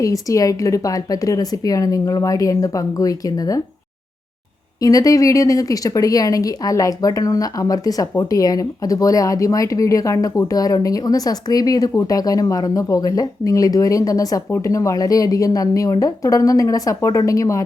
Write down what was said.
Tasty ആയിട്ടുള്ളൊരു പാൽപ്പത്തിരി റെസിപ്പിയാണ് നിങ്ങളുമായിട്ട് ഞാൻ ഇന്ന് പങ്കുവയ്ക്കുന്നത്. ഇന്നത്തെ വീഡിയോ നിങ്ങൾക്ക് ഇഷ്ടപ്പെടുകയാണെങ്കിൽ ആ ലൈക്ക് ബട്ടൺ ഒന്ന് അമർത്തി സപ്പോർട്ട് ചെയ്യാനും അതുപോലെ ആദ്യമായിട്ട് വീഡിയോ കാണുന്ന കൂട്ടുകാരുണ്ടെങ്കിൽ ഒന്ന് സബ്സ്ക്രൈബ് ചെയ്ത് കൂട്ടാക്കാനും മറന്നു പോകല്ല്. നിങ്ങൾ ഇതുവരെയും തന്ന സപ്പോർട്ടിനും വളരെയധികം നന്ദിയുണ്ട്. തുടർന്ന് നിങ്ങളുടെ സപ്പോർട്ടുണ്ടെങ്കിൽ.